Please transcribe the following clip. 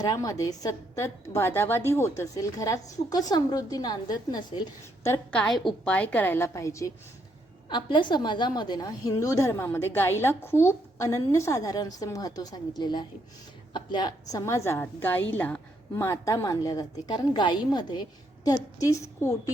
घरामध्ये सतत वादावादी होत असेल, घरात सुखसमृद्धी नांदत नसेल तर काय उपाय करायला पाहिजे? आपल्या समाजामध्ये ना, हिंदू धर्मामध्ये गाईला खूप अनन्यसाधारण असं महत्त्व सांगितलेलं आहे. आपल्या समाजात गाईला माता मानल्या जाते, कारण गाईमध्ये 33 कोटी.